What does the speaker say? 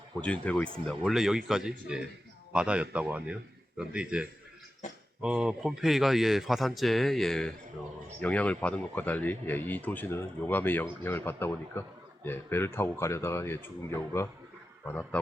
보존이 되고 있습니다. 원래 여기까지 바다였다고 하네요. 그런데 이제 폼페이가 화산재에 영향을 받은 것과 달리 이 도시는 용암의 영향을 받다 보니까 배를 타고 가려다가 죽은 경우가 많았다고.